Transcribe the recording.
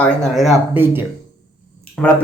പറയുന്നതാണ് ഒരു അപ്ഡേറ്റ്. നമ്മളെ.